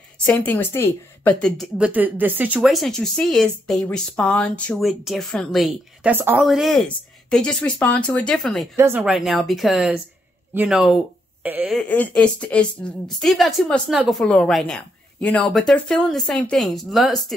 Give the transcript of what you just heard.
Same thing with Steve. But the situation that you see is they respond to it differently. That's all it is. They just respond to it differently. It doesn't right now because, you know, it's Steve got too much snuggle for Laura right now, you know, but they're feeling the same things.